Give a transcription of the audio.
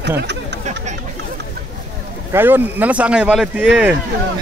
Kayon, nala sa ngai vale ti e.